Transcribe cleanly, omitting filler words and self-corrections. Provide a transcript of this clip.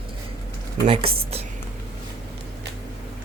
Next.